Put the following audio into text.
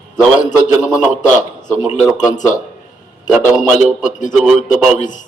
जेव्हा यांचा जन्म नव्हता समोरल्या लोकांचा, त्या टायमाला माझ्या पत्नीचं वय होतं 22.